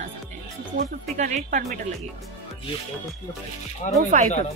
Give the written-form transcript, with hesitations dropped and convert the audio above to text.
सकते हैं। तो 450 का रेट पर मीटर लगेगा। ये 450 वो 550।